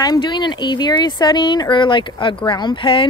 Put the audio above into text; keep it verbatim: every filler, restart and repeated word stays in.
I'm doing an aviary setting or like a ground pen.